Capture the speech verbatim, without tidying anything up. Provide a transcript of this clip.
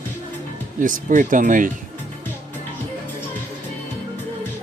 Испытанный.